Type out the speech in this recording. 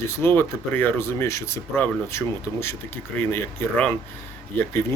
Слова. Тепер я розумію, що це правильно. Чому? Тому що такі країни, як Іран, як Північна